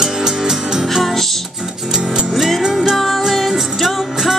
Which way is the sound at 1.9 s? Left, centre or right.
Centre.